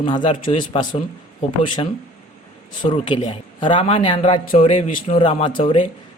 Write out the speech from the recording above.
2024पासून उपोषण सुरू केले आहे. रामा ज्ञानराज चौरे, विष्णू रामा चौरे.